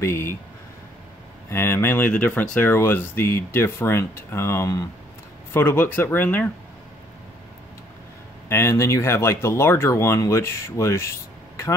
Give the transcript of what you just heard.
B. And mainly the difference there was the different photo books that were in there. And then you have like the larger one, which was kind